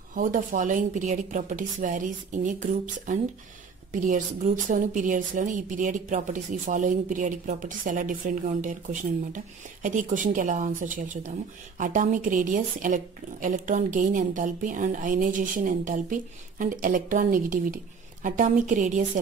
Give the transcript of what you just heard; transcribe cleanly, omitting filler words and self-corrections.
How the following periodic properties varies in a groups and periods. గ్రూప్స్లోను పీరియడ్స్లోను ఈ periodic properties, ఈ following periodic properties ఎలా డిఫరెంట్గా ఉంటాయి question అనమాట. అయితే ఈ క్వశ్చన్కి ఎలా ఆన్సర్ చేయాలో చూద్దాము. Atomic radius, electron gain enthalpy and ionization enthalpy and electron negativity. Atomic radius.